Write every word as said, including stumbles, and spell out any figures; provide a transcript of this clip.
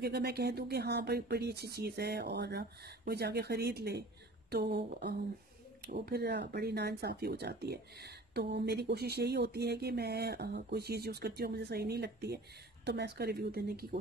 अगर मैं कह दूं कि हाँ भाई बड़ी अच्छी चीज़ है और वो जाके ख़रीद ले, तो वो फिर बड़ी नाइंसाफ़ी हो जाती है। तो मेरी कोशिश यही होती है कि मैं कोई चीज़ यूज़ करती हूँ, मुझे सही नहीं लगती है तो मैं उसका रिव्यू देने की कोशिश।